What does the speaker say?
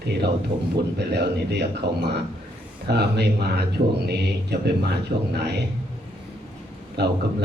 ที่เราถมบุญไปแล้วนี่เรียกเขามา ถ้าไม่มาช่วงนี้จะไปมาช่วงไหน เรากำลัง